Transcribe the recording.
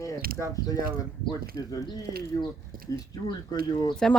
Там стояли бочки з олією і з тюлькою. Це